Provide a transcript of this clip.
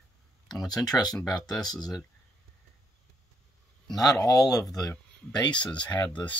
And what's interesting about this is that not all of the bases had this